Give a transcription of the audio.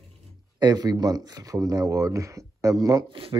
Every month from now on. A month.